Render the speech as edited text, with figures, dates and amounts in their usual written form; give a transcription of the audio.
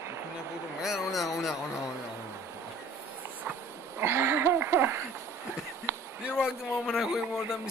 Amına kodum. Bir baktım amına koyayım oradan bir.